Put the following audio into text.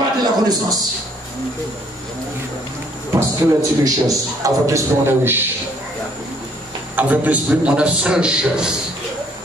De la connaissance. Parce qu'elle est une richesse. Avec l'esprit, on est riche. Avec l'esprit, on est seul chef.